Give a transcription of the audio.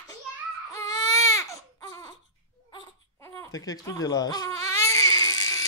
Tak jak to děláš?